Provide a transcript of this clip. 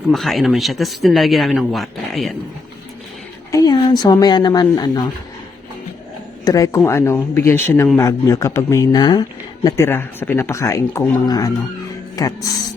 Kumakain naman siya. Tapos nilalagyan namin ng water. Ayan. Ayan. So, mamaya naman, ano, try kong ano, bigyan siya ng magmilk kapag may natira sa pinapakain kong mga ano, cats.